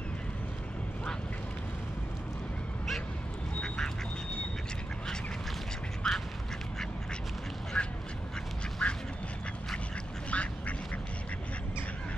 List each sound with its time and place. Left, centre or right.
3.6 s duck: centre
6.0 s duck: centre
7.7 s duck: centre
8.8 s duck: left
10.3 s duck: left